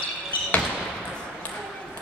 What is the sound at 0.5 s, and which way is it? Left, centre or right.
Basketball bounce, left.